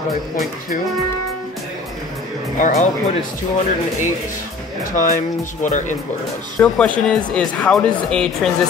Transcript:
By 0.2. Our output is 208 times what our input was. The real question is how does a transistor